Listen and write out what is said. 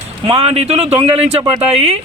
మా నిధులు దొంగలించబడ్డాయి.